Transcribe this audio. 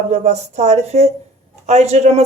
Tablobası tarifi. Ayrıca